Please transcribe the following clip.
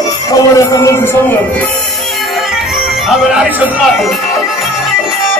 صور يا طلوفي صور. هذا العريس القادم.